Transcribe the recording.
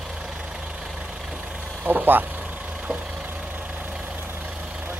Опа.